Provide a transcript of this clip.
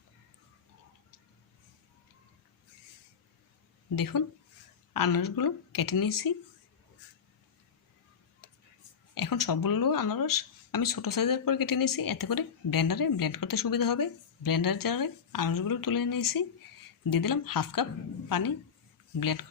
দেখুন, আনারসগুলো কেটে নিয়েছি। এখন সবগুলো আনারস আমি ছোটো সাইজের করে কেটে নিয়েছি, এতে করে ব্লেন্ডারে ব্লেন্ড করতে সুবিধা হবে। ব্লেন্ডার জারে আনারসগুলো তুলে নিয়েছি। দিয়ে দিলাম হাফ কাপ পানি। ব্লেন্ড।